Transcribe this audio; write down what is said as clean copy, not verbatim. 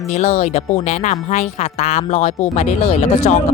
นี้เลยเดี๋ยวปูแนะนำให้ค่ะตามรอยปูมาได้เลย แล้วก็จองกับ